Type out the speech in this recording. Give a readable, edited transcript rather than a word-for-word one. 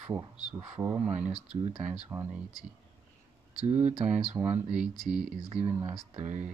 4. So 4 minus 2 times 180. 2 times 180 is giving us 3.